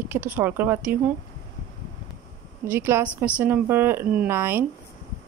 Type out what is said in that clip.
ठीक है, तो सॉल्व करवाती हूँ जी। Class question number 9।